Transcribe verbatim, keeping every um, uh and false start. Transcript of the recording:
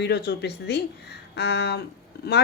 Video చూపిస్తుంది. మా.